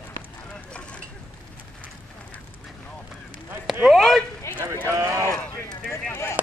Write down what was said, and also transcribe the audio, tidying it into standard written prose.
Right. There we go.